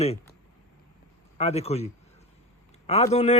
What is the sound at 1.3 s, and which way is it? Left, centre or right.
Speech, centre.